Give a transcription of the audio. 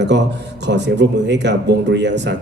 แล้วก็ขอเสียงปรบมือให้กับวงดุริยางค์สาก